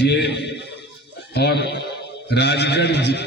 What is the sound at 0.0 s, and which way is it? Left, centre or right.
A man's voice, left.